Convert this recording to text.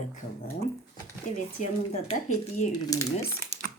Bakalım. Evet, yanında da hediye ürünümüz.